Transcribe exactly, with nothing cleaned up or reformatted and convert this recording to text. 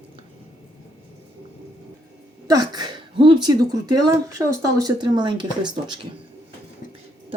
Так, голубці докрутила, ще осталося три маленьких листочки.